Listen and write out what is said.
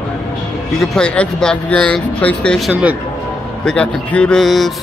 You can play Xbox games, PlayStation. Look, they got computers.